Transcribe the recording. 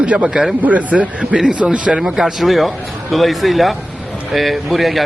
Sonuca bakarım. Burası benim sonuçlarımı karşılıyor. Dolayısıyla buraya gel.